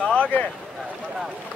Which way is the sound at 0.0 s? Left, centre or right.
Left.